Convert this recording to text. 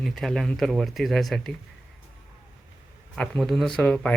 इथे आल्यानंतर वरती जायसाठी आतमधूनच पाय.